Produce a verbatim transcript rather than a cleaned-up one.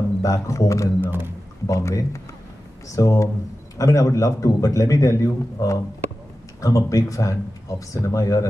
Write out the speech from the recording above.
Back home in uh, Bombay. So, I mean, I would love to, but let me tell you, uh, I'm a big fan of cinema here.